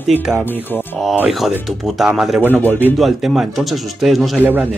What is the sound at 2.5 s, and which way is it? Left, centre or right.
Speech, left.